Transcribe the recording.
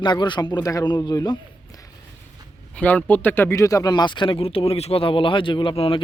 না করে সম্পূর্ণ দেখার অনুরোধ রইল, কারণ প্রত্যেকটা ভিডিওতে আপনার মাঝখানে গুরুত্বপূর্ণ কিছু কথা বলা হয় যেগুলো আপনার অনেক।